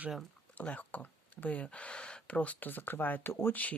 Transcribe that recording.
Легко. Ви просто закриваєте очі.